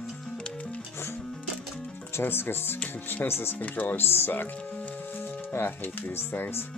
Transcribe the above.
Genesis controllers suck. I hate these things.